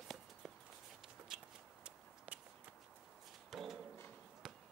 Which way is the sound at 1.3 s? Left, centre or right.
Centre.